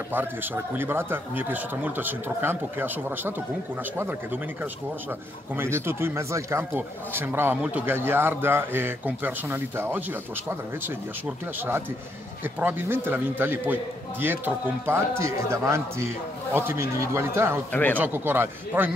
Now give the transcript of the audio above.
Reparti essere equilibrata, mi è piaciuta molto a centrocampo, che ha sovrastato comunque una squadra che domenica scorsa, come hai detto tu, in mezzo al campo sembrava molto gagliarda e con personalità. Oggi la tua squadra invece li ha surclassati e probabilmente l'ha vinta lì, poi dietro compatti e davanti ottime individualità, ottimo gioco corale, però in